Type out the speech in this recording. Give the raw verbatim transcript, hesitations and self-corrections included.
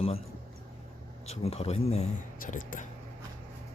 적응 바로 했네. 잘했다.